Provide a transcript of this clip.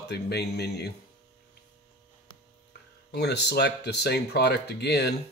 The main menu. I'm going to select the same product again.